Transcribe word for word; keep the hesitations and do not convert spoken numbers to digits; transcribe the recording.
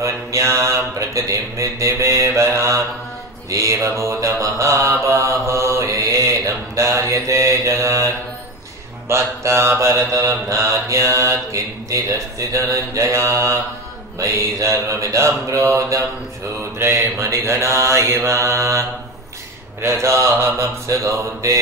अन्यां प्रकृतिं विद्धि मे परां। जीवभूतमहाबाहो ययेदं धार्यते जगत्। मत्ता परतरं नान्यत् किञ्चिदस्ति धनञ्जया। मयि सर्वमिदं प्रोतं शूद्रे मणिगणा इव। रसाहमप्सु कौन्तेय।